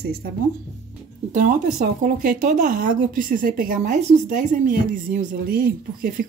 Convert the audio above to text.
Tá bom? Então, ó, pessoal, eu coloquei toda a água, eu precisei pegar mais uns 10 mlzinhos ali, porque ficou